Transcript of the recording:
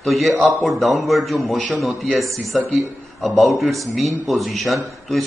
तो ये अप और डाउनवर्ड जो मोशन होती है सीसा की about its mean position, तो।